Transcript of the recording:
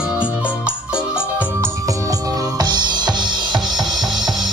(no speech)